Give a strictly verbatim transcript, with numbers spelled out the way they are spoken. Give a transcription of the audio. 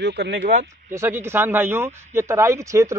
प्रयोग करने के बाद जैसा कि किसान भाइयों, ये तराई के क्षेत्र।